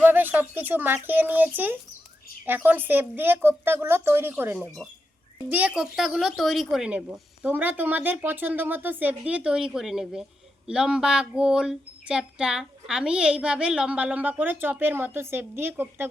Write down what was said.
ভাবে সব কিছু মাখিয়ে নিয়েছি। এখন শেপ দিয়ে কোপ্তাগুলো তৈরি করে নেব। দিয়ে কোপ্তাগুলো তৈরি করে নেব। তোমরা তোমাদের পছন্দ মতো শেপ দিয়ে তৈরি করে নেবে, লম্বা, গোল, চ্যাপটা। আমি এইভাবে লম্বা লম্বা করে চপের মতো শেপ দিয়ে কোপ্তা।